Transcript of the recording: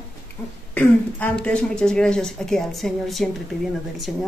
Antes, muchas gracias aquí al Señor, siempre pidiendo del Señor.